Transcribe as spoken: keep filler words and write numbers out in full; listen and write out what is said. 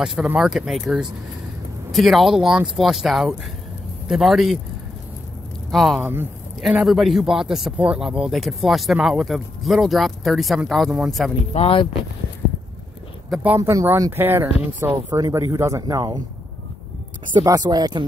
For the market makers to get all the longs flushed out. They've already, um, and everybody who bought the support level, they could flush them out with a little drop, thirty-seven thousand one hundred seventy-five. The bump and run pattern, so for anybody who doesn't know, it's the best way I can